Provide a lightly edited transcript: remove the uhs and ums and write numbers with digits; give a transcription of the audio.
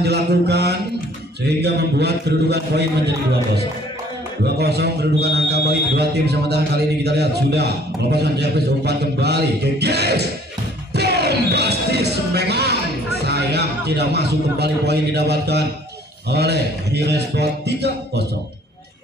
Dilakukan sehingga membuat kedudukan poin menjadi 2-0. 2-0 kedudukan angka bagi kedua tim. Sementara kali ini kita lihat sudah melepaskan servis, umpan kembali ke Guys. Bombastis memang sayang tidak masuk, kembali poin didapatkan oleh Hero Sport 3-0.